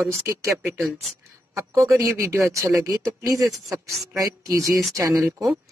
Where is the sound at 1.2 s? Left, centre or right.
Right.